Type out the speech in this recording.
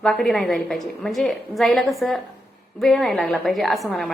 वाकडी नाही झाली पाहिजे, म्हणजे जायला कसं वेळ नाही लागला पाहिजे असं मला.